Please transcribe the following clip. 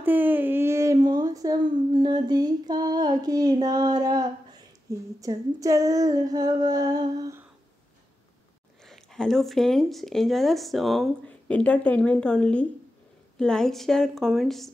ये मौसम, नदी का किनारा, ये चंचल हवा। Hello friends, enjoy the song, entertainment only. Like, share, comments.